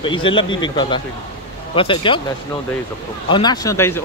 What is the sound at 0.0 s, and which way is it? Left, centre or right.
Speech, centre.